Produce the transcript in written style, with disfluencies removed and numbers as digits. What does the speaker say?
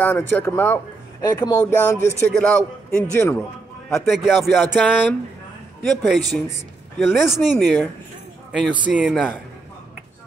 Down and check them out. And come on down and just check it out in general. I thank y'all for your time, your patience, your listening ear, and your seeing eye.